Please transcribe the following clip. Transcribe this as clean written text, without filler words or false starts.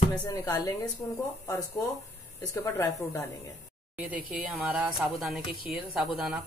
इसमें से निकाल लेंगे स्पून को और इसको इसके ऊपर ड्राई फ्रूट डालेंगे। ये देखिए हमारा साबूदाने की खीर, साबूदाना।